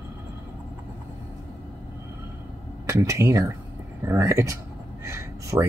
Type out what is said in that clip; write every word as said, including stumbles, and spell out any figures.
Container. All right. Frame.